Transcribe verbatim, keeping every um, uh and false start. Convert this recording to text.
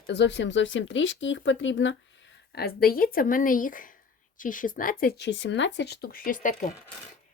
Зовсім-зовсім трішки їх потрібно. Здається, в мене їх чи шістнадцять, чи сімнадцять штук, щось таке.